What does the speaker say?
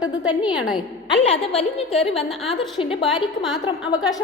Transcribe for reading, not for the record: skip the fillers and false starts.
തന്നെയാണ്. അല്ലാതെ വലിഞ്ഞു കയറി വന്ന ആദർശിന്റെ ഭാര്യയ്ക്ക് മാത്രം അവകാശ.